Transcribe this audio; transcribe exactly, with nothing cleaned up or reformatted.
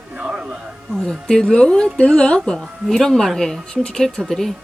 맞아. 딜로와 딜로바 이런 말을 해. 심즈 캐릭터들이.